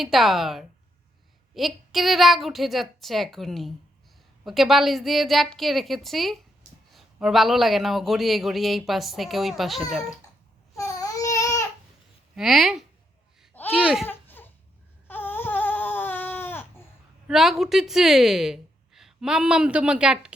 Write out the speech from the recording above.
তার এক্কেরে রাগ উঠে যাচ্ছে এখনই। ওকে বালিশ দিয়ে যে আটকে রেখেছি, ওর ভালো লাগে না, ও গড়িয়ে গড়িয়ে এই পাশ থেকে ওই পাশে যাবে। হ্যাঁ, কি রাগ উঠেছে? মাম্মাম তোমাকে আটকে।